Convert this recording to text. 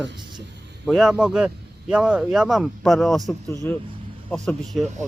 Bo ja mogę, ja mam parę osób, którzy osobiście.